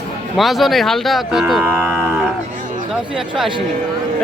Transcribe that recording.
মহাজন, এই হালটা কত? 180।